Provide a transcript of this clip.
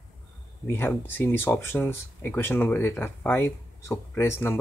We have seen these options. Equation number 8 at 5, so press number.